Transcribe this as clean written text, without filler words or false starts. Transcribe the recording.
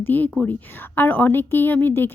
দিয়েই করি। আর অনেকেই আমি দেখে।